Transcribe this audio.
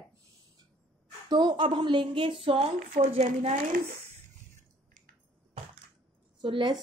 तो अब हम लेंगे song for Geminis. So let's.